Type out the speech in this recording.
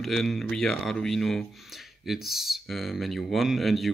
In via Arduino, it's menu 1, and you